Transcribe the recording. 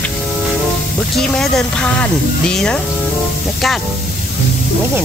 เมื่อกี้แม่เดินผ่านดีนะ ไม่กัด ไม่เห็น